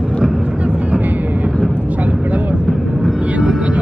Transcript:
Xa do emperador. E el.